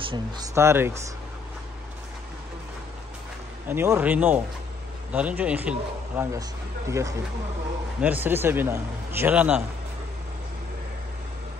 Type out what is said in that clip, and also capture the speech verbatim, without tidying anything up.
Starex. Яъни о Рено. Дар ин ҷо ин хел ранг аст, дига хел. Мерседес бина, Жирана.